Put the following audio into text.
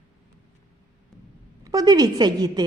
Подивіться, діти,